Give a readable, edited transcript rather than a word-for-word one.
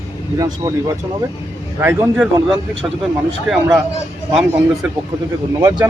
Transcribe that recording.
বিধানসভা নির্বাচন হবে। রায়গঞ্জের গণতান্ত্রিক সচেতন মানুষকে আমরা বাম কংগ্রেসের পক্ষ থেকে ধন্যবাদ জানাই।